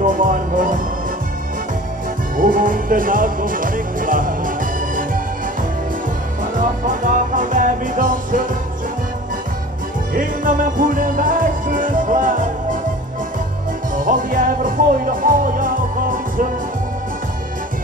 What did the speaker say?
Omarmen. Hoe komt het nou toch dat ik klaar? Vanaf vandaag gaan wij weer dansen. Ik nam mijn goed en wijs besluit. Want jij vergooide al jouw kansen.